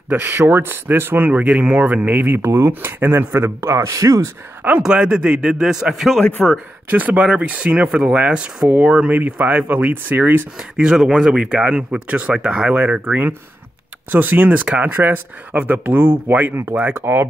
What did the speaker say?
The shorts, this one, we're getting more of a navy blue. And then for the shoes, I'm glad that they did this. I feel like for just about every Cena for the last 4, maybe 5 Elite Series, these are the ones that we've gotten with just like the highlighter green. So seeing this contrast of the blue, white, and black all